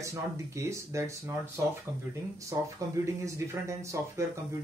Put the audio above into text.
That's not the case. That's not soft computing. Soft computing is different and software computing.